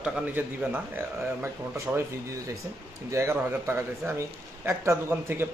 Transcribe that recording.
টাকার নিচে দিবে না, মাইক্রোফোনটা সবাই ফ্রি দিতে চাইছে, কিন্তু 11,000 টাকা চাইছে। আমি একটা দোকান থেকে।